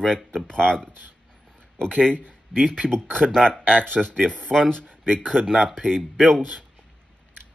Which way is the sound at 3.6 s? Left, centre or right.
Right.